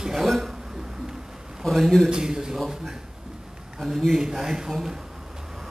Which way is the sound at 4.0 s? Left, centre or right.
Centre.